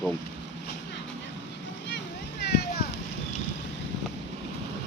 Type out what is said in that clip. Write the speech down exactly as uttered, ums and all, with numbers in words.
ผม